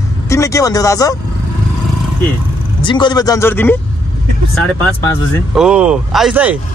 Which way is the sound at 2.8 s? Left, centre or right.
Centre.